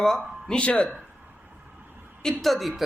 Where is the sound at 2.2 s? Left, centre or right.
Centre.